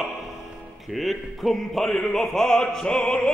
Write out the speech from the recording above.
Che comparir lo faccia.